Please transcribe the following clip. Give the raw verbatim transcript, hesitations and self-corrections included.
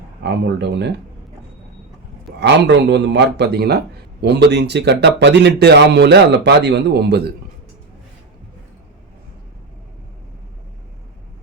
Armhole down, arm round வந்து mark பார்த்தீங்கன்னா ஒம்பது இன்ச்சு கரெக்டாக பதினெட்டு ஆமோல, அதில் பாதி வந்து ஒம்பது.